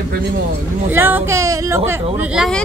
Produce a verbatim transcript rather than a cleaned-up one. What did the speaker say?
Siempre el mismo, el mismo sabor. Lo que, lo que, la gente.